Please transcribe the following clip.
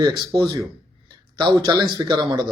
Expose you. ತಾವು challenge ಸ್ವೀಕಾರ ಮಾಡೋದು.